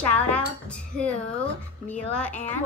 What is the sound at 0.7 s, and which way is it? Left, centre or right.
A woman's voice, centre.